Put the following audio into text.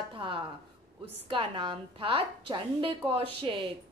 था, उसका नाम था चंडकौशिक।